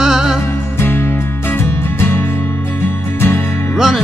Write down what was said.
Running.